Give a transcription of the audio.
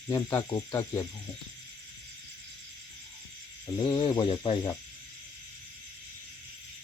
แนมตากบตาเขียดบ่ฮู้ ก็เลยบ่อยากไปครับ